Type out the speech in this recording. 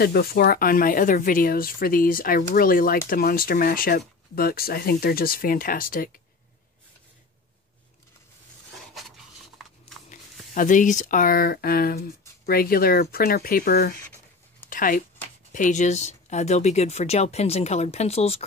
Said before on my other videos for these, I really like the Monster Mashup books. I think they're just fantastic. These are regular printer paper type pages. They'll be good for gel pens and colored pencils.